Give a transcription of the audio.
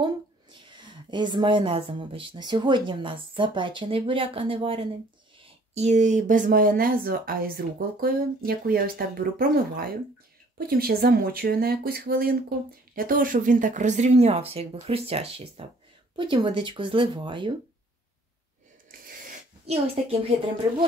І з майонезом обично. Сьогодні в нас запечений буряк, а не варений. І без майонезу, а із руколкою, яку я ось так беру, промиваю. Потім ще замочую на якусь хвилинку, для того, щоб він так розрівнявся, якби хрустящий став. Потім водичку зливаю. І ось таким хитрим прибором.